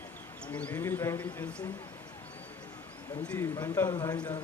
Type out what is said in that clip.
మీరు daily practice చేస్తూ మంచి ఫలితాలు సాధించాలి.